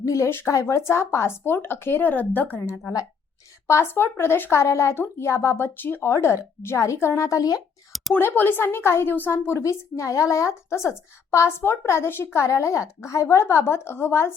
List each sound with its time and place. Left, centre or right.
0.0 s speech: left
0.3 s a woman's voice: left
8.1 s a woman's voice: left